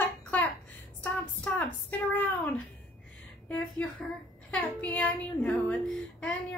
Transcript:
Clap, clap, stomp, stomp, spin around. If you're happy and you know it, and you're